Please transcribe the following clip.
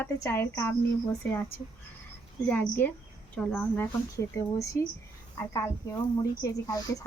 হাতে চায়ের কাপ নিয়ে বসে আছে। যাকগে, চলো আমরা এখন খেতে বসি। আর কালকেও মুড়ি খেয়েছি, কালকে।